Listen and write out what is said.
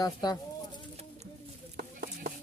रास्ता।